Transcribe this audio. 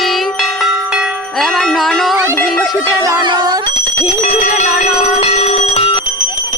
আমার ননদ, হিংসুটে ননদ, হিংসুটে ননদ।